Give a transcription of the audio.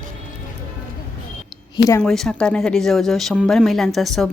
ही रांगोळी साकारण्यासाठी जवळजवळ 100 महिलांचा.